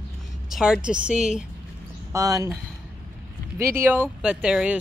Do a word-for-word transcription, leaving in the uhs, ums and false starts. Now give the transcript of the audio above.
It's hard to see on video, but there is.